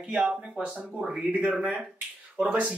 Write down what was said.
कि आपने क्वेश्चन को रीड करना है और बस।